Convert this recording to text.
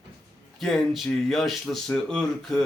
Genci, yaşlısı, ırkı,